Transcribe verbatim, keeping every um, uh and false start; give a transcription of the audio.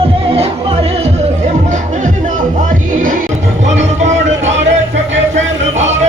पर हिम्मत न हारी। धनुर्बाण धारे, छके छैल भारे।